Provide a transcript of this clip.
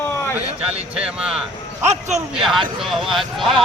40 છે એમાં. 700 રૂપિયા. 700, 725.